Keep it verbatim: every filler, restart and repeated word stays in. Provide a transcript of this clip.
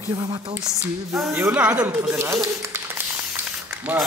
Que vai matar você, velho. Eu nada, não tô fazendo nada. Mano.